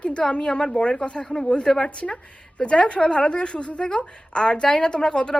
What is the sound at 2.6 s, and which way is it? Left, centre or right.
A woman's voice, left.